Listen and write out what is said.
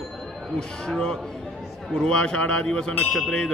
पूर्वाषाढा दिवस नक्षत्रे.